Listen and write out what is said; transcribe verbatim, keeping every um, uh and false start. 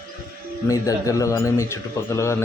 మీ దగ్గరలో కానీ మీ చుట్టుపక్కల కానీ.